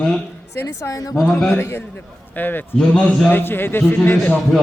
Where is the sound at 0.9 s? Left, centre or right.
Left.